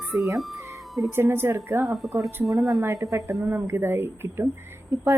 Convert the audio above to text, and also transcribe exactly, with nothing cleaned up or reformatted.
ചെയ്യാം. വെളിച്ചെണ്ണ ചേർക്കുക. അപ്പോൾ കുറച്ചും കൂടെ നന്നായിട്ട് പെട്ടെന്ന് നമുക്കിതായി കിട്ടും. ഇപ്പോൾ.